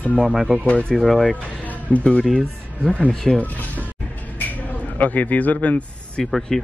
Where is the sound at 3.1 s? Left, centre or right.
Centre.